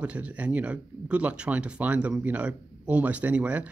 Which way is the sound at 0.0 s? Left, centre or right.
Centre.